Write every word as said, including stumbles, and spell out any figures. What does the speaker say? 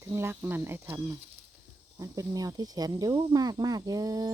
ถึงรักมันไอ้ทำอะ มันเป็นแมวที่แสนรู้มากมากเล